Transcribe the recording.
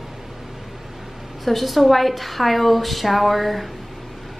So it's just a white tile shower.